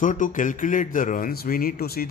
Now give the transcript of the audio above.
So to calculate the runs, we need to see